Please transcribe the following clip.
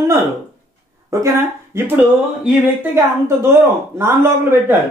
ఉన్నారు. ఓకేనా? ఇప్పుడు ఈ వ్యక్తికి అంత దూరం నాన్ లోకల్ పెట్టాడు.